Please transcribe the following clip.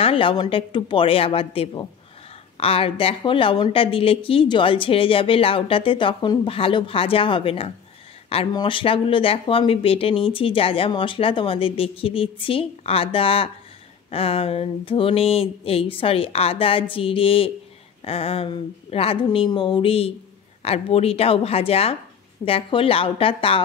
লবণটা একটু পরে আবার দেব। আর দেখো লবণটা দিলে কি জল ছেড়ে যাবে লাউটাতে, তখন ভালো ভাজা হবে না। আর মশলাগুলো দেখো আমি বেটে নিয়েছি, যা যা মশলা তোমাদের দেখিয়ে দিচ্ছি। আদা, ধনে, আদা, জিরে, রাঁধুনি, মৌরি আর বড়িটাও ভাজা। দেখো লাউটা।